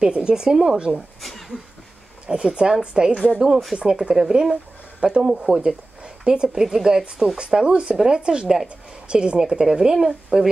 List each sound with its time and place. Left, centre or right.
0.0 s speech: right
0.7 s speech: right
2.2 s speech: right
3.3 s speech: centre
7.3 s speech: right
7.9 s speech: centre
8.2 s speech: right